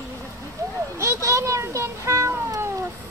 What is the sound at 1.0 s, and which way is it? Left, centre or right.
Cat, right.